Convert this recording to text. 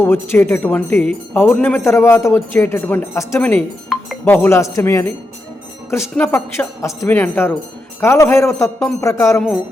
వచ్చేటటువంటి పౌర్ణమి తర్వాత వచ్చేటటువంటి అష్టమిని బహుళ అష్టమి అని, కృష్ణపక్ష అష్టమిని అంటారు. కాలభైరవ తత్వం ప్రకారము.